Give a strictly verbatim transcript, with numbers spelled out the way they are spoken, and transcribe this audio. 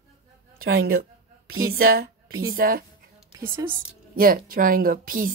Triangle pizza, pizza. Pieces? Yeah, triangle pizza.